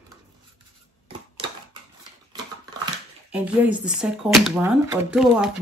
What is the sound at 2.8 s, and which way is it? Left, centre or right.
Speech, centre.